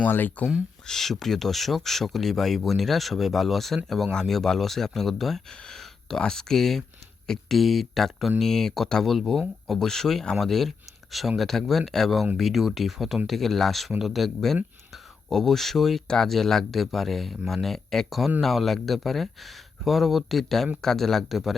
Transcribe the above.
আলাইকুম সুপ্রিয় দর্শক, সকলেই ভাই বোনেরা সবাই ভালো আছেন এবং আমিও ভালো আছি আপনাদের দোয়ায়। তো আজকে একটি ট্রাক্টর নিয়ে কথা বলবো, অবশ্যই আমাদের সঙ্গে থাকবেন এবং ভিডিওটি প্রথম থেকে লাস্ট পর্যন্ত দেখবেন। অবশ্যই কাজে লাগতে পারে, মানে এখন নাও লাগতে পারে, পরবর্তী টাইম কাজে লাগতে পারে।